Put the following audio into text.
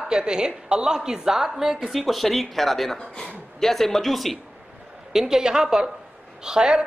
कहते हैं अल्लाह की ज़ात में किसी को शरीक ठहरा देना। जैसे मजूसी, इनके यहां पर खैर।